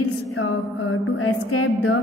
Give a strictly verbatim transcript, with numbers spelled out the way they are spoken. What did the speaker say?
To escape the.